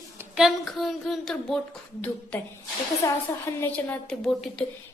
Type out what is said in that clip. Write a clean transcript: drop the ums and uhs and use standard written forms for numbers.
Carrom खेळून खेळून तर बोट खूप दुखत आहे. ते कसं असं हलण्याच्या ना ते बोट इथं.